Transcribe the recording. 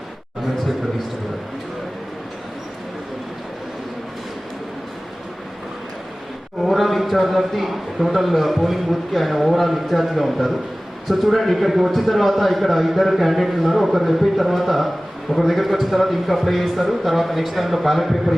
MLC యొక్క list కూడా. Overall incharge of the total polling బూత్కి ఆయన ఓవరాల్ ఇన్ఛార్జ్గా ఉంటారు. సో చూడండి, ఇక్కడికి వచ్చిన తర్వాత ఇక్కడ ఇద్దరు క్యాండిడేట్లు ఉన్నారు. ఒకరు అయిపోయిన తర్వాత ఒకరి దగ్గరికి వచ్చిన తర్వాత ఇంకా అప్లై చేస్తారు. తర్వాత నెక్స్ట్ టైంలో బ్యాలెట్ పేపర్.